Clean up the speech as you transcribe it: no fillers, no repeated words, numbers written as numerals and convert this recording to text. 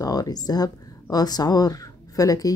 أسعار الذهب أسعار فلكية.